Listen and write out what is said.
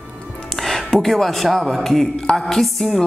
Porque eu achava que aqui sim,